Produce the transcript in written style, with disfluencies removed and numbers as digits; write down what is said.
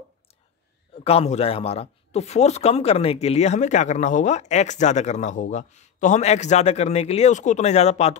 काम हो जाए हमारा। तो फोर्स कम करने के लिए हमें क्या करना होगा, एक्स ज़्यादा करना होगा। तो हम एक्स ज़्यादा करने के लिए उसको उतना ज़्यादा पाथ।